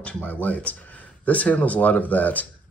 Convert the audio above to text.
To my lights. This handles a lot of that.